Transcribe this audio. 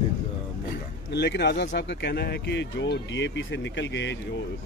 मौका। लेकिन आज़ाद साहब का कहना है कि जो डीएपी से निकल गए, जो।